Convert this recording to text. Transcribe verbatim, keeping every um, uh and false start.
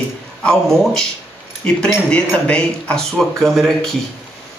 Ao monte e prender também a sua câmera aqui.